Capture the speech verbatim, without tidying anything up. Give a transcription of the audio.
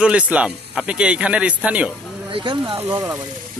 নজরুল ইসলাম, আপনি কি এইখানের স্থানীয়? এখানে না, লোহাগড়া বাড়ি।